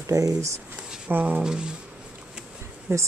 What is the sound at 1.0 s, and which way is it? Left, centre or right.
Speech, right.